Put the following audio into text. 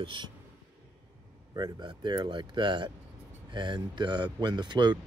Right about there like that. And when the float